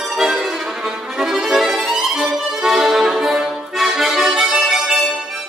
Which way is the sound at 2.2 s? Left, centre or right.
Centre.